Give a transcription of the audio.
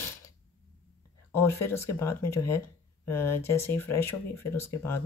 और फिर उसके बाद में जो है जैसे ही फ्रेश होगी फिर उसके बाद।